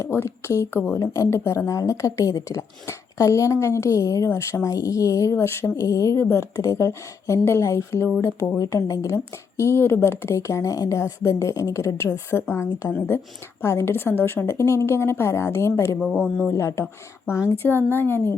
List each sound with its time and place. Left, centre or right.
0.0 s speech: left
0.9 s speech: left
6.1 s a woman's voice: left
6.6 s a woman's voice: left